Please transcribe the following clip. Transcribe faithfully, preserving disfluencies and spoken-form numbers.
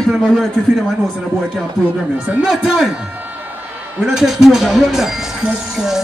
People them work if them I know so the boy can't program you. So no time. We not take program, run that.